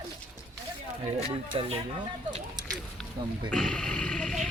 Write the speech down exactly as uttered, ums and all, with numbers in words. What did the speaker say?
Ready ઉતાર લેજો હો. કમ્પ્લીટ.